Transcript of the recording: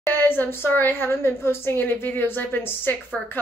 Guys, I'm sorry I haven't been posting any videos. I've been sick for a couple.